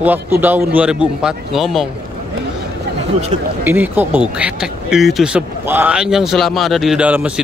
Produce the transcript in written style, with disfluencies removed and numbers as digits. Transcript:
Waktu tahun 2004 ngomong, ini kok bau ketek. Itu sepanjang selama ada di dalam masjid.